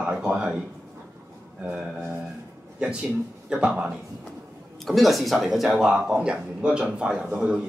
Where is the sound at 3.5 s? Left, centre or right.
Centre.